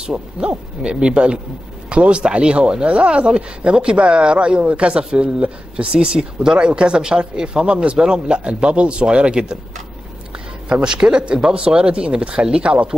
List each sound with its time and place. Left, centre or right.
0.0 s speech: right
10.7 s speech: right